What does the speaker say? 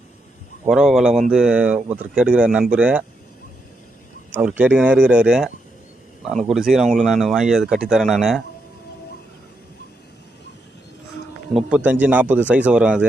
குறவை வலை வந்து ஒருத்தர் கேட்டுக்கிறார் நண்பர், அவர் கேட்டுக்கினே இருக்கிறாரு. நான் கூடிய சீக்கிரம் அவங்களுக்கு நான் வாங்கி அதை கட்டித்தரேன். நான் 35-40 சைஸ் வரும் அது.